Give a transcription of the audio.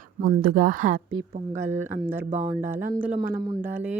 ముందుగా హ్యాపీ పొంగల్. అందరు బాగుండాలి, అందులో మనం ఉండాలి.